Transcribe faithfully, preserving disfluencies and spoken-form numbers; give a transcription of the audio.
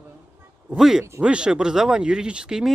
Вы высшее образование юридическое имеете?